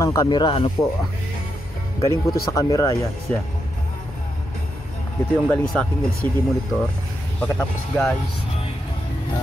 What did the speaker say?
Ng camera, ano po. Galing po ito sa camera, yan siya. Ito yung galing sa aking LCD monitor. Pagkatapos guys,